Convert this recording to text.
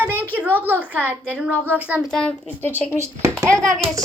Benimki Roblox karakterim. Roblox'tan bir tane video çekmiş. Evet arkadaşlar.